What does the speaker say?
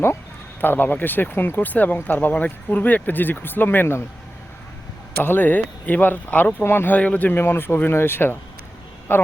তার বাবাকে সে খুন করছে এবং তার বাবা নাকি পূর্বেই একটা জিডি করছিল মেয়ের নামে। তাহলে এবার আরও প্রমাণ হয়ে গেল যে মেয়ে মানুষ অভিনয়ের সেরা। আর।